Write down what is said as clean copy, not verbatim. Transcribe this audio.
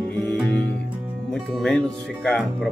E muito menos ficar.